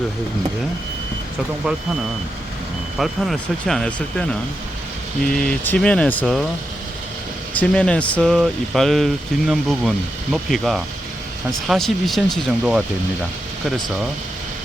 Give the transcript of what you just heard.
했는데 자동 발판은 발판을 설치 안 했을 때는 이 지면에서 이 발 딛는 부분 높이가 한 42cm 정도가 됩니다. 그래서